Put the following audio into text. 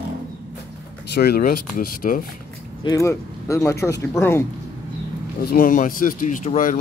Show you the rest of this stuff. Hey, look, there's my trusty broom. That's the one my sister used to ride around.